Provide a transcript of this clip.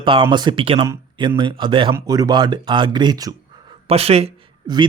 താമസിപ്പിക്കണം എന്ന് അദ്ദേഹം ഒരുപാട് ആഗ്രഹിച്ചു. പക്ഷേ.